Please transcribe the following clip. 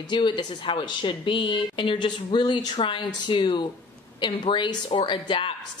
Do it, this is how it should be. And you're just really trying to embrace or adapt.